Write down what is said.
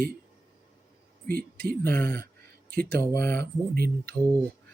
Vidhinā jitavā munindo,